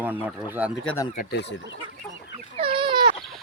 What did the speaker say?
అన్నమాట రోజు, అందుకే దాన్ని కట్టేసేది.